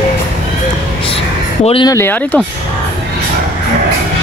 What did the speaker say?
Original है यार ये तो।